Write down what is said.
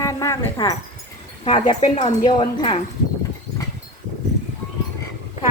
ติมากเลยค่ะ ค่ะจะเป็นอ่อนโยนค่ะ